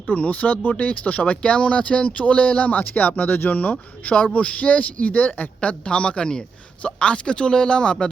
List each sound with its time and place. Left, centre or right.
0.1 s speech: left
0.8 s speech: left
1.4 s speech: left
4.1 s speech: left
5.6 s speech: left